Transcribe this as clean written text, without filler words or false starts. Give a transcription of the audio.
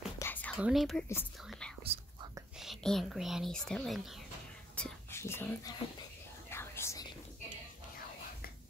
Guys, Hello Neighbor is still in my house. Look. And Granny's still in here too. She's over there on the couch sitting. Now look.